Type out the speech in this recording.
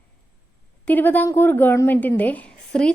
തിരുവിതാംകൂർ ഗവൺമെൻറ്റിൻ്റെ ശ്രീ